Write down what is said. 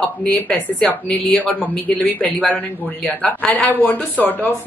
अपने पैसे से अपने लिए और मम्मी के लिए भी पहली बार मैंने गोल्ड लिया था। And I want to sort of